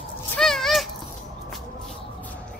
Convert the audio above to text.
हाँ।